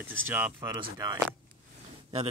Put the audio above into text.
This job, photos are dying. Now.